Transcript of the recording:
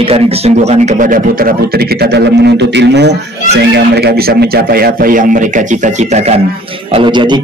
Berikan kesungguhan kepada putra-putri kita dalam menuntut ilmu sehingga mereka bisa mencapai apa yang mereka cita-citakan. Allah jadi.